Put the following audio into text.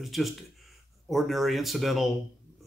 It's just ordinary incidental